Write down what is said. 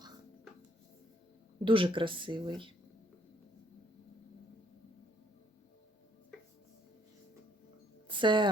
Дуже красивий. Це